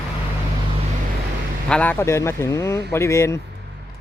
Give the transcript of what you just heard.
พาราก็เดินมาถึงบริเวณ